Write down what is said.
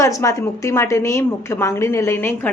કર્જમાંથી મુક્તિ માટેની મુખ્ય માંગણીને લઈને.